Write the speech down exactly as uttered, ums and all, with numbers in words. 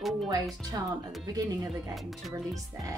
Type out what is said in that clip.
Always chant at the beginning of the game to release the air.